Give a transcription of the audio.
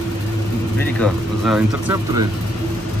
Велика за интерцепторы.